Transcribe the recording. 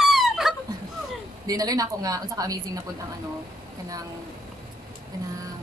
Di na-learn ako nga unsa ka amazing na pud ang ano kanang.